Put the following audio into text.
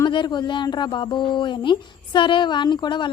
అమ్మ దగ్గరికి వదిలేయండిరా బాబోయ్ అని. సరే వాడిని కూడా వాళ్ళ